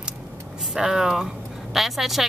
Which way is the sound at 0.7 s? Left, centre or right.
Centre.